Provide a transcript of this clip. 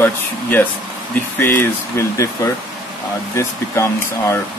But yes, the phase will differ. This becomes our